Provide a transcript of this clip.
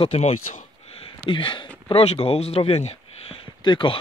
O tym ojcu. I proś go o uzdrowienie. Tylko.